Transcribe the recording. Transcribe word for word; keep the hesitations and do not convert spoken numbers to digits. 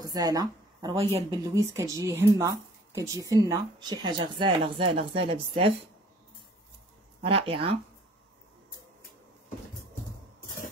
غزاله royale باللويز، كتجي همه، كتجي فنه، شي حاجة غزاله غزاله غزاله بزاف، رائعة.